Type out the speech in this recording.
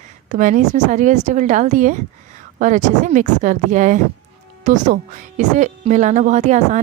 तो मैंने इसमें सारी वेजिटेबल डाल दी है और अच्छे से मिक्स कर दिया है। दोस्तों, इसे मिलाना बहुत ही आसान।